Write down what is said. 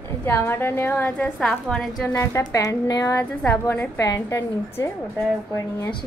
জামাটা নেওয়া আছে, সাফওয়ানের জন্য একটা প্যান্ট নেওয়া আছে, সাফওয়ানের প্যান্টটা নিচে, ওটা উপরে নিয়ে আসি।